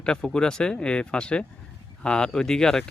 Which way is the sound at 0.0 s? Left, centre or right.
Centre.